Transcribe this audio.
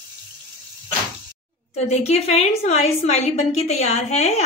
तो देखिए फ्रेंड्स, हमारी स्माइली बनके तैयार है।